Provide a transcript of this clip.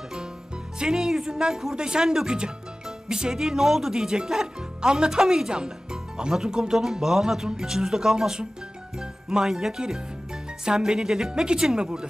Senin yüzünden kurdeşen dökeceğim. Bir şey değil ne oldu diyecekler. Anlatamayacağım da. Anlatın komutanım, bana anlatın, içinizde kalmasın. Manyak herif. Sen beni delirtmek için mi buradasın?